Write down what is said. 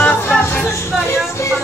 Az kaldı.